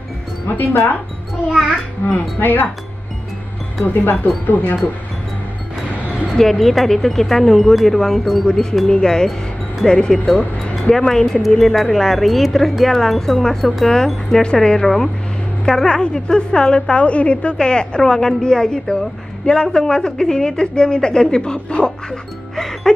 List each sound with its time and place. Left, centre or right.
0.5 s speech: left
2.1 s speech: left
3.8 s speech: left
6.2 s speech: centre
8.5 s a woman's voice: centre
22.6 s music: centre